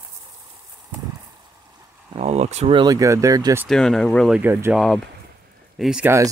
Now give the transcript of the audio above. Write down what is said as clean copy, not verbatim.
It all looks really good. They're just doing a really good job. These guys